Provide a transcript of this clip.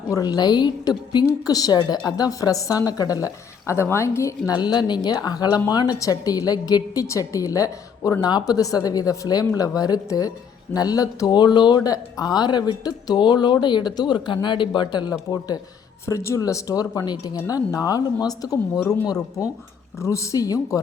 ஒரு light pink shade, அதுதான் ஃப்ரெஷ்ஷான கடலை. அதை வாங்கி நல்லா நீங்கள் அகலமான சட்டியில், கெட்டி சட்டியில் ஒரு 40% ஃப்ளேமில் வறுத்து நல்லா தோலோடு ஆற விட்டு தோலோடு எடுத்து ஒரு கண்ணாடி பாட்டிலில் போட்டு ஃப்ரிட்ஜுள்ள ஸ்டோர் பண்ணிட்டீங்கன்னா 4 மாதத்துக்கு மொறுமொறுப்பும் ருசியும்.